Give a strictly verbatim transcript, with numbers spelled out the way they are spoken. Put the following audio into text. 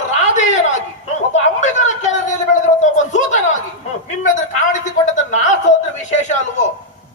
ರಾಧೇಯನಾಗಿ, ಒಬ್ಬ ಅಂಬಿಗರ ಕೆರೆಯಲ್ಲಿ ಬೆಳೆದಿರುವಂತಹ ಒಬ್ಬ ಸೂತನಾಗಿ ನಿಮ್ಮೆದುರು ಕಾಣಿಸಿಕೊಂಡಂತ ನಾ ಸೋತ್ರ ವಿಶೇಷ ಅಲ್ವೋ?